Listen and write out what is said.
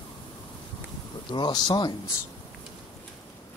But there are signs.